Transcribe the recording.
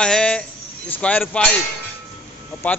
है square pipe और।